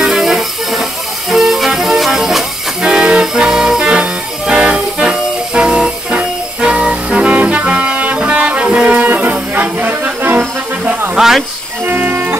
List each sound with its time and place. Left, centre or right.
0.0 s music: centre
8.9 s music: right
11.1 s hiss: centre
11.8 s music: right